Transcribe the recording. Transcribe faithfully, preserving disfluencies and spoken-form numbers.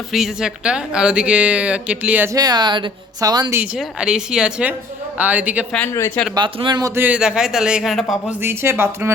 Fridge আছে একটা, আর ওদিকে কেটলি আছে, আর সাবান দিয়েছে, আর এসি আছে, আর এদিকে ফ্যান রয়েছে। আর বাথরুমের মধ্যে যদি দেখায় তাহলে এখানে একটা পাপোশ দিয়েছে বাথরুমের।